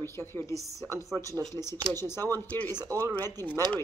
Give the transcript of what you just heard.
We have here this unfortunately situation. Someone here is already married.